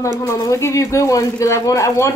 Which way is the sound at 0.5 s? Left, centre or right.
Left.